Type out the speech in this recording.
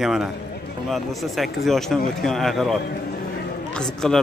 Mana. Hurmatli do'stlar, 8 yoshdan o'tgan ayg'ir ot. Qiziqqanlar.